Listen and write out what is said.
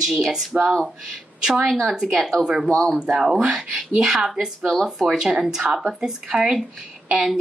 As well. Try not to get overwhelmed though. You have this Wheel of Fortune on top of this card and